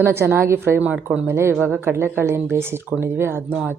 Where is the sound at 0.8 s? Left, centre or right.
Centre.